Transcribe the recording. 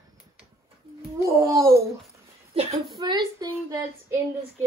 Whoa! The first thing that's in this gift.